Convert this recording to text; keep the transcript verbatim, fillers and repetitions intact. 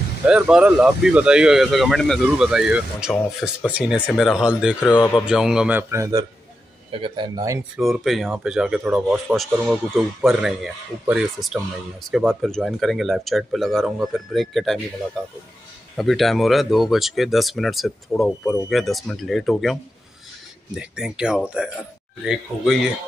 खैर बहरहाल आप भी बताइएगा कैसा, कमेंट में ज़रूर बताइएगा। पहुँचा हूँ ऑफिस, पसीने से मेरा हाल देख रहे हो आप। अब जाऊँगा मैं अपने इधर क्या कहते हैं नाइन फ्लोर पे, यहाँ पे जाके थोड़ा वॉश वॉश करूँगा क्योंकि ऊपर नहीं है, ऊपर ये सिस्टम नहीं है। उसके बाद फिर ज्वाइन करेंगे, लाइव चैट पे लगा रहूँगा, फिर ब्रेक के टाइम ही मुलाकात होगी। अभी टाइम हो रहा है दो बज के दस मिनट से थोड़ा ऊपर हो गया, दस मिनट लेट हो गया हूँ। देखते हैं क्या होता है यार। ब्रेक हो गई है।